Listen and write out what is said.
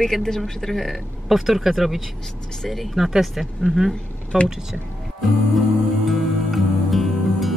Weekend też muszę trochę Powtórkę zrobić. Study. Na testy. Pouczyć się.